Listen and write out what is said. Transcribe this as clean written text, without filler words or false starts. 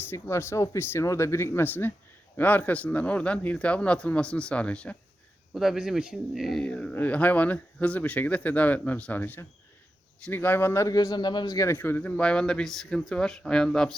Pislik varsa o pisliğin orada birikmesini ve arkasından oradan iltihabın atılmasını sağlayacak. Bu da bizim için hayvanı hızlı bir şekilde tedavi etmemizi sağlayacak. Şimdi hayvanları gözlemlememiz gerekiyor dedim. Bu hayvanda bir sıkıntı var. Ayağında apse.